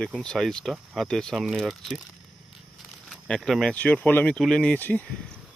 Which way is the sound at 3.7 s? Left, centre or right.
Centre.